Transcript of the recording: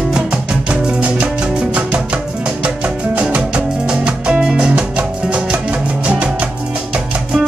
(no speech)